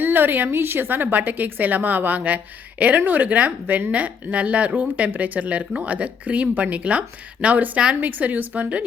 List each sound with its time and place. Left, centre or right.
0.0 s a woman's voice: right